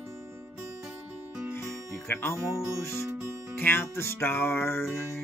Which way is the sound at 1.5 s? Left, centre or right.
Left.